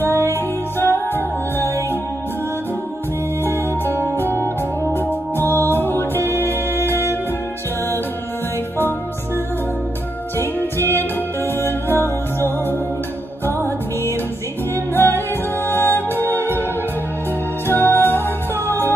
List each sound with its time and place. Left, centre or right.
0.0 s music: left
4.2 s music: left
10.3 s music: left
15.0 s music: left
17.6 s music: left